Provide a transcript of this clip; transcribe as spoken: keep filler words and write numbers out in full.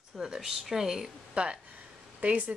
so that they're straight, but basically